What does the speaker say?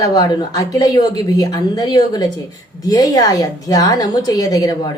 వాడును, అఖిల యోగిభి అందరి యోగులచే, ధ్యేయాయ ధ్యానము చేయదగినవాడు.